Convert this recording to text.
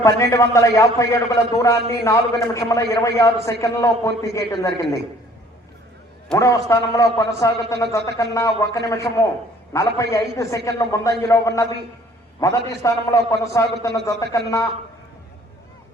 1250 అడుగుల దూరాన్ని 4 నిమిషముల 26 సెకండ్లో పూర్తి చేయడం జరిగింది. మూడవ స్థానంలో కొనసాగుతున్న జత కన్నా 1 నిమిషము 45 సెకండ్లు ముందంజలో ఉన్నవి. మొదటి స్థానంలో కొనసాగుతున్న జత కన్నా.